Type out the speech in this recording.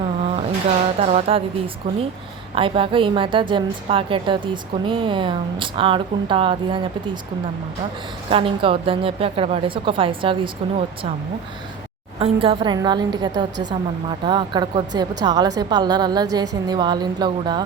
ఇంకా తర్వాత అది తీసుకుని అయిపోయాక ఈమె Gems packet తీసుకుని ఆడుకుంటా అది అని చెప్పి తీసుకుందనమాట. కానీ ఇంకా వద్దని చెప్పి అక్కడ పడేసి ఒక 5 స్టార్ తీసుకుని వచ్చాము. ఇంకా ఫ్రెండ్ వాళ్ళ ఇంటికి అయితే వచ్చేసామన్నమాట. అక్కడ కొద్దిసేపు చాలాసేపు అల్లరి అల్లరి చేసింది వాళ్ళ ఇంట్లో కూడా.